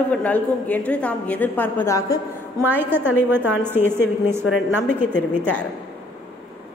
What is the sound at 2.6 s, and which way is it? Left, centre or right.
A woman's voice, centre.